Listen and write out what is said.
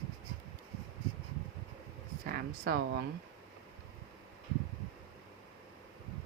32